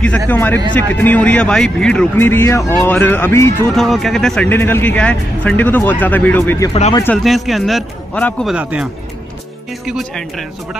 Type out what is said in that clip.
देख सकते हो हमारे पीछे कितनी हो रही है भाई, भीड़ रुक नहीं रही है। और अभी जो था क्या कहते हैं संडे निकल के क्या है, संडे को तो बहुत ज़्यादा भीड़ हो गई थी। फटाफट चलते हैं इसके अंदर और आपको बताते हैं इसकी कुछ एंट्रेंस। तो फटाफट।